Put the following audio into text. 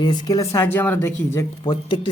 স্কেলের সাহায্যে আমরা দেখি যে প্রত্যেকটি।